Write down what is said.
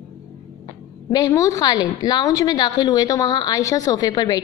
Mahmood Khalid lounge में दाखिल हुए तो वहाँ आयशा सोफे पर बैठी।